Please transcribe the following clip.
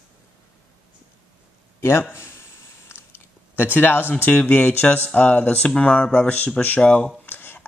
Yep. The 2002 VHS, the Super Mario Bros. Super Show.